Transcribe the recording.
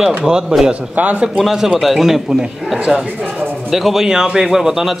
बहुत बढ़िया सर। कहाँ से? पुणे से बताया? पुणे, पुणे। अच्छा देखो भाई, यहाँ पे एक बार बताना।